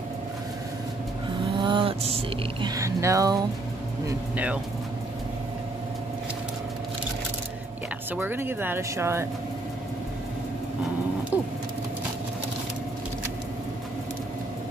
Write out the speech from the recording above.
Let's see. No. No. Yeah, so we're gonna give that a shot. Ooh.